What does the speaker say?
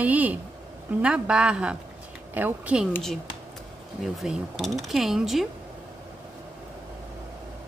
Aí, na barra, é o candy. Eu venho com o candy.